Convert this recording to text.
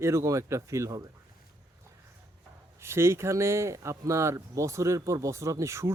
এরকম একটা ফিল হবে। সেইখানে আপনার বছরের পর বছর আপনি।